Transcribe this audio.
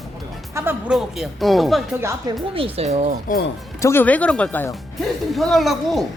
한번 물어볼게요. 오빠 저기 앞에 홈이 있어요. 저게 왜 그런 걸까요? 캐스팅 편하려고.